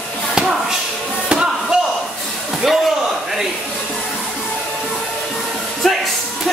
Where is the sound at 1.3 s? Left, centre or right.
Centre.